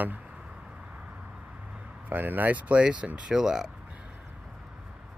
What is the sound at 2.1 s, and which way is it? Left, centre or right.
Speech, right.